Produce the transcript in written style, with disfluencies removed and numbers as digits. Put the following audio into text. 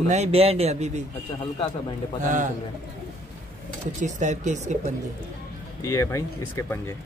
नहीं, बैंड है अभी भी। अच्छा, हल्का सा बैंड है, पता नहीं चल रहा है। कुछ इस टाइप के इसके पंजे। ये है भाई इसके पंजे।